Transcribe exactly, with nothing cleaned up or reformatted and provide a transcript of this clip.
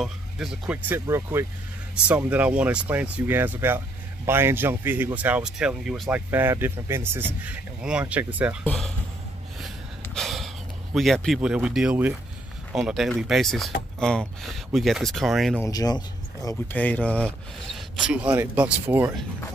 Just a quick tip real quick, something that I want to explain to you guys about buying junk vehicles. How I was telling you, it's like five different businesses in one. Check this out. We got people that we deal with on a daily basis. Um, we got this car in on junk. Uh, we paid uh two hundred bucks for it.